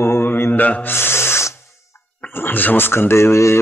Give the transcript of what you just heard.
Govinda. ദശമസ്കന്ധേ.